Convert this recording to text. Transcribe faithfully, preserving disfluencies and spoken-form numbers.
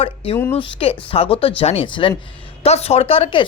ইউনুসকে স্বাগত জানিয়েছিলেন। তার সরকারকে।